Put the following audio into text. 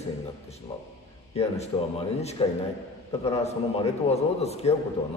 生になってしまう。嫌な人は稀にしかいない。だからその稀とわざわざ付き合うことはない。